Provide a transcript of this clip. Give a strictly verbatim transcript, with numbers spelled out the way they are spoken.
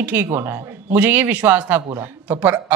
ठीक होना है, मुझे ये विश्वास था पूरा। तो पर।